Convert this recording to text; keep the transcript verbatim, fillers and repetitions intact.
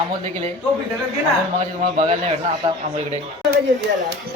अमोल देखील आहे. अमोल मगाशी तुम्हाला बघायला नाही भेटणार, आता अमोल इकडे.